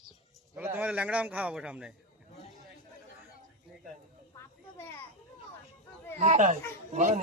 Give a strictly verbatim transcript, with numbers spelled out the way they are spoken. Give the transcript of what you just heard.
বলো তোমার ল্যাংড়া আম খাওয়াবো সামনে। নিতাই।